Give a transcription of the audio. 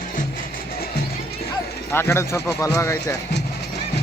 ಆ ಕಡೆ ಸ್ವಲ್ಪ ಬಲವಾಗೈತೆ.